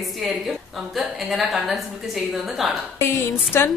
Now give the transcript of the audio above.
Tasty ആയിരിക്കും. നമുക്ക് എങ്ങനെ കണ്ടൻസ് മിൽക്ക് ചെയ്യുന്നതെന്ന് കാണാം. ഈ ഇൻസ്റ്റന്റ്